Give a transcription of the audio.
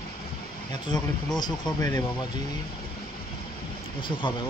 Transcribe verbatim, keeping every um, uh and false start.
এত চকলেট খেলে অসুখ হবে রে বাবাজি, অসুখ হবে।